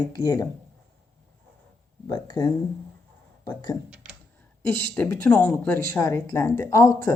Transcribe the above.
Bakın, bakın. İşte bütün onluklar işaretlendi. 6.